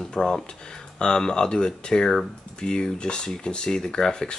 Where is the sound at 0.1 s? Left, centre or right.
Centre.